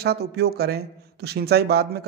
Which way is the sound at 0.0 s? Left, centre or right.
Right.